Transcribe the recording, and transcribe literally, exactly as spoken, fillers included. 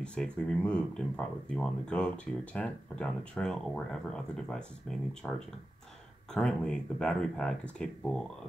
Safely removed and brought with you on the go to your tent or down the trail or wherever other devices may need charging. Currently, the battery pack is capable of